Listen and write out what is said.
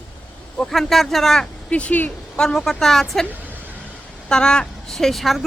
ওখানকার যারা কৃষি কর্মকর্তা আছেন তারা সেই সারগুলো।